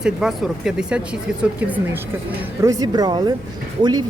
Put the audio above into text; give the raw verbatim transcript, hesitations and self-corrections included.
два сорок, п'ятдесят шість відсотків знижки. Розібрали. Олів'є.